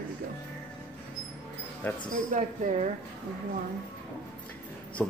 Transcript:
There you go. That's right back there is one. So.